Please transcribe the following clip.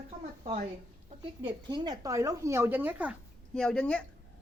เข้ามาต่อยป้ากิ๊กเด็ดทิ้งเนี่ยต่อยแล้วเหี่ยวอย่างเงี้ยค่ะ เหี่ยวอย่างเงี้ย